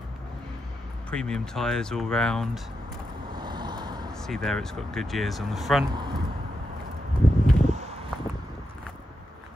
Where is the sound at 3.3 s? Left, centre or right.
Centre.